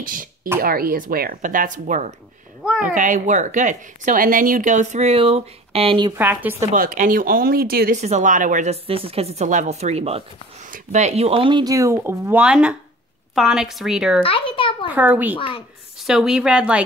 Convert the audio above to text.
H-E-R-E is where, but that's were. Were. Okay, were. Good. So, and then you'd go through and you practice the book, and you only do, this is a lot of words, this is because it's a level 3 book, but you only do one phonics reader I did that one per week. Once. So we read like